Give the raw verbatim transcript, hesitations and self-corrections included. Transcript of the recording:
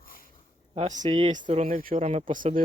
А з цієї сторони вчора ми посадили.